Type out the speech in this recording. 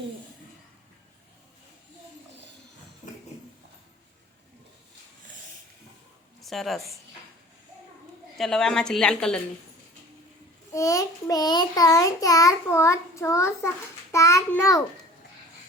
સરસ. ચલો, હવે આ માછલી લાલ કલરની. 1, 2, 3, 4, 5, 6, 7, 8, 9.